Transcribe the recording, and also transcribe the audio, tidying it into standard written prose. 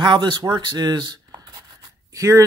How this works is, here